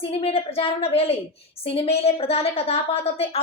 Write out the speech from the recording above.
സിനിമയുടെ പ്രചാരണ വേളയിൽ സിനിമയിലെ പ്രധാന കഥാപാത്രത്തെ.